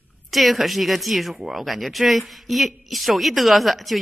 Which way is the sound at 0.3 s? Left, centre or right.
Centre.